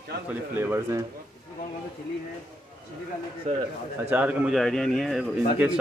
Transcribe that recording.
मुख्तलिफ फ्लेवर्स हैं। सर अचार का मुझे आइडिया नहीं है इनके।